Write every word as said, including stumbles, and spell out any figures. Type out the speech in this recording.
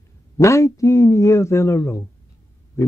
Nineteen years in a row. We